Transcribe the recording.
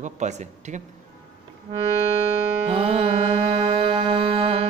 प से, ठीक है।